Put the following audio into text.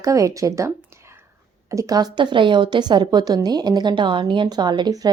Wait చేద్దాం. అది కాస్త ఫ్రై అవుతే సరిపోతుంది, ఎందుకంటే onions already fry.